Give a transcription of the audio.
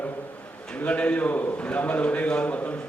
ఎందుకంటే ఇది నిజామాబాద్ ఒకటే కాదు, మొత్తం.